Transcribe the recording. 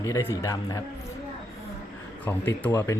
นี่ได้สีดำนะครับ ของติดตัวเป็น